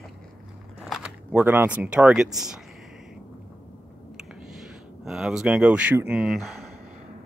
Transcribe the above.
Working on some targets. I was going to go shooting.